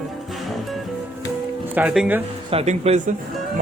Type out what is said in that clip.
Starting price?